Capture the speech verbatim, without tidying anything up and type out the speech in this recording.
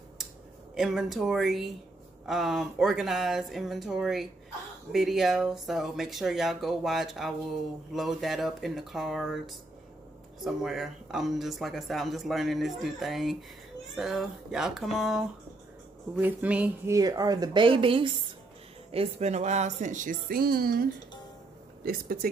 inventory, um, organized inventory video. So make sure y'all go watch. I will load that up in the cards somewhere. I'm just, like I said, I'm just learning this new thing. So y'all come on with me. Here are the babies. It's been a while since you've seen this particular.